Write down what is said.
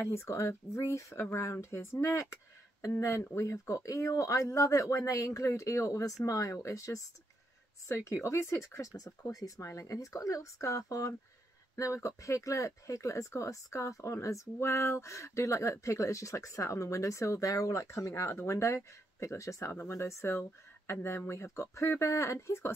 And he's got a wreath around his neck. And then we have got Eeyore. I love it when they include Eeyore with a smile. It's just so cute. Obviously it's Christmas, of course he's smiling. And he's got a little scarf on. And then we've got Piglet. Piglet has got a scarf on as well. I do like that Piglet is just like sat on the windowsill. They're all like coming out of the window. Piglet's just sat on the windowsill. And then we have got Pooh Bear, and he's got a